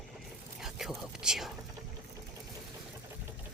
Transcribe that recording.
약효가 없지요.